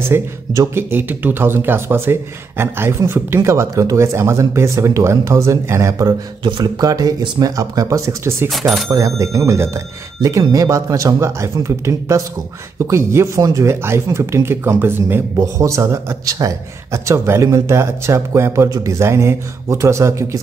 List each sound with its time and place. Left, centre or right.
0.1 s a man's voice: right
6.4 s speech: right
6.8 s speech: right
8.5 s speech: centre
8.9 s a man's voice: right
15.3 s a man's voice: right